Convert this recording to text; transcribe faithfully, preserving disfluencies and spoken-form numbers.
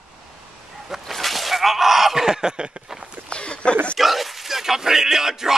It's got completely undry.